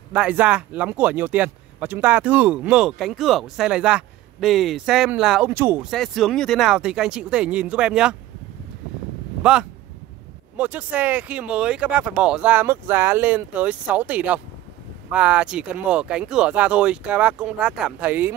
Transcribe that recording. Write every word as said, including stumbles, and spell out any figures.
Đại gia lắm của nhiều tiền. Và chúng ta thử mở cánh cửa của xe này ra để xem là ông chủ sẽ sướng như thế nào thì các anh chị có thể nhìn giúp em nhé. Vâng, một chiếc xe khi mới các bác phải bỏ ra mức giá lên tới sáu tỷ đồng. Và chỉ cần mở cánh cửa ra thôi, các bác cũng đã cảm thấy.